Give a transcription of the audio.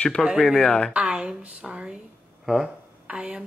She poked me in the eye. I'm sorry. Huh? I am.